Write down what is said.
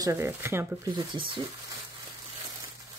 J'avais pris un peu plus de tissu.